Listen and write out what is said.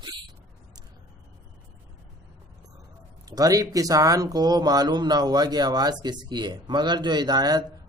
गरीब किसान को मालूम ना हुआ कि आवाज़ किसकी है, मगर जो हिदायत।